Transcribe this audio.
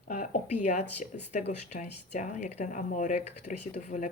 Opijać z tego szczęścia, jak ten amorek, który się tu.